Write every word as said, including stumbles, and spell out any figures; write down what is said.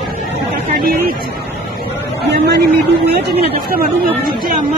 Tutakadiriti jamani, midumu yote mimi natafuta madumu ya kuchotea maji.